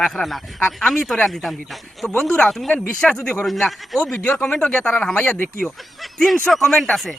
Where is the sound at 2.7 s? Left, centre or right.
Left.